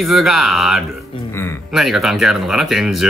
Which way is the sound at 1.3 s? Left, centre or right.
Centre.